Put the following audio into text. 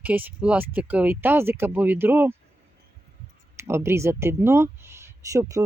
Якийсь пластиковий тазик або відро, обрізати дно, щоб